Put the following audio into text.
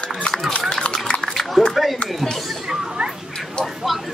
De Baymans.